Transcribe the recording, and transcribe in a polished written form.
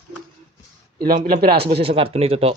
Ilang piraso ba sa isang karton nito to?